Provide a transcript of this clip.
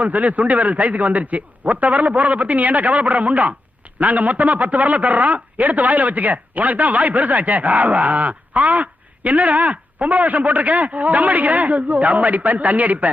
சொல்லி சுண்டி விரல் சைஸுக்கு வந்துருச்சு. ஒத்த வரல போறத பத்தி நீ ஏன்டா கவலைப்படுற முண்டம்? நாங்க மொத்தமா 10 வரல தர்றோம், எடுத்து வாயில வச்சுக்க. உனக்கு தான் வாய் பெருசாச்சே. என்னடா பொம்பளை வேஷம் போட்டிருக்க, தம் அடிக்கிறேன். தம் அடிப்பேன், தண்ணி அடிப்பேன்.